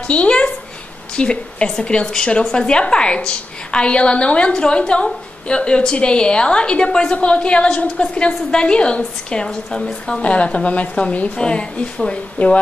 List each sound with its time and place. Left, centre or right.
0.0 s a woman's voice: left
10.2 s a woman's voice: left